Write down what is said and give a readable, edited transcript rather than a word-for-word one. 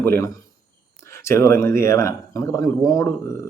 പോലെയാണ്, ചിലർ പറയുന്നത് ഇത് ഏവനാ എന്നൊക്കെ പറഞ്ഞ് ഒരുപാട്.